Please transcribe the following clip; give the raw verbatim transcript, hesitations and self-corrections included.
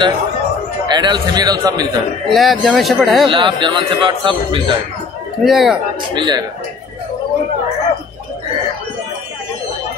Adult, semi adult सब मिलता है। Lab, German shepherd है? Lab, German shepherd सब मिलता है। मिल जाएगा? मिल जाएगा।